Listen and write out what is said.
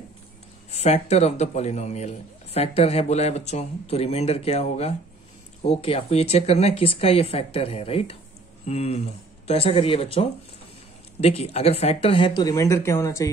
Factor of the polynomial, factor है बोला है बच्चों, तो रिमाइंडर क्या होगा? ओके, आपको ये चेक करना है किसका ये फैक्टर है, राइट। तो ऐसा करिए बच्चों, देखिए अगर फैक्टर है तो रिमाइंडर क्या होना चाहिए?